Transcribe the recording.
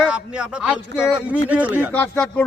আপনি আপনার আজকে ইমিডিয়েটলি কাজ স্টার্ট করুন।